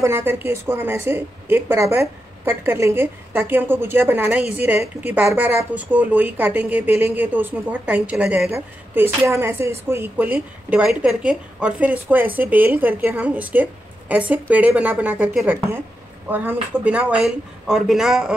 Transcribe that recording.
बना करके इसको हम ऐसे एक बराबर कट कर लेंगे ताकि हमको गुजिया बनाना इजी रहे, क्योंकि बार बार आप उसको लोई काटेंगे बेलेंगे तो उसमें बहुत टाइम चला जाएगा। तो इसलिए हम ऐसे इसको इक्वली डिवाइड करके और फिर इसको ऐसे बेल करके हम इसके ऐसे पेड़े बना बना करके रखते हैं। और हम इसको बिना ऑयल और बिना